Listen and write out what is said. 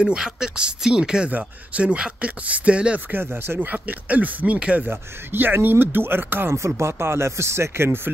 سنحقق 60 كذا، سنحقق 6000 كذا، سنحقق 1000 من كذا. يعني مدوا أرقام في البطالة، في السكن، في.